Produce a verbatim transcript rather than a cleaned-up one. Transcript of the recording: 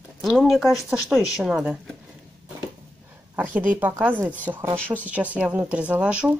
Ну, мне кажется, что еще надо? Орхидеи показывает, все хорошо. Сейчас я внутрь заложу.